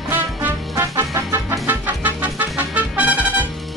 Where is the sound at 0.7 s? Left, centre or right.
Right.